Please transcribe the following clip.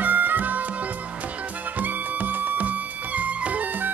(no speech)